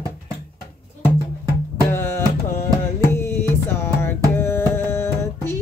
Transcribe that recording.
The police are good.